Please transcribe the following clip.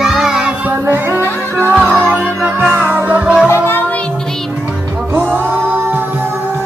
Sa leeg ko'y nakabaon. Ako.